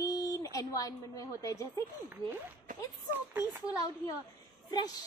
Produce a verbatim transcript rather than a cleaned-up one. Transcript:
Environment में होते हैं, जैसे कि ये, it's so peaceful out here, fresh.